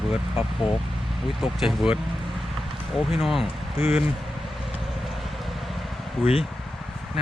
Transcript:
เบิดปลาโปกอุ้ยตกใจเบิด โอ้พี่น้อง ตื่น อุ้ย